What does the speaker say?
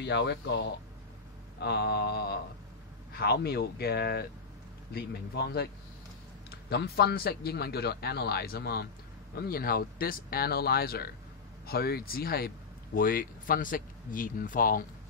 有一個巧妙嘅列明方式。咁分析英文叫做 analyze 啊嘛。咁然後 this analyzer 佢只係會分析現況。